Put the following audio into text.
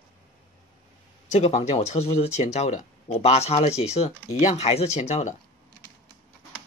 这个房间我测出是千兆的，我拔插了几次，一样还是千兆的。